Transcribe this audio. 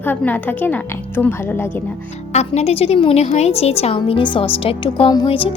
ভাব না থাকে না, একদম ভালো লাগে না। আপনাদের যদি মনে হয় যে চাউমিনের সসটা একটু কম হয়েছে,